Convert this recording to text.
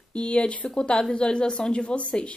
ia dificultar a visualização de vocês.